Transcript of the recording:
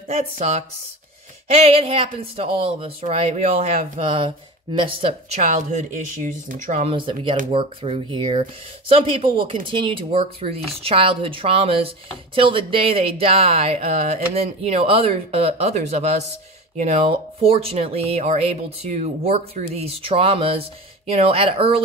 That sucks. Hey, it happens to all of us, right? We all have messed up childhood issues and traumas that we got to work through here. Some people will continue to work through these childhood traumas till the day they die. And then, you know, others of us, you know, fortunately are able to work through these traumas, you know, at an